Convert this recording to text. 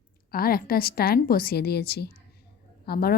আর একটা স্ট্যান্ড বসিয়ে দিয়েছি। আবারও।